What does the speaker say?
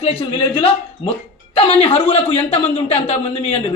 Village లో మొత్తం అన్ని అర్హులకు ఎంతమంది ఉంటే అంతమంది మీ.